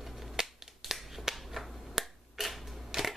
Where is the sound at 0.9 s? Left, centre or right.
Centre.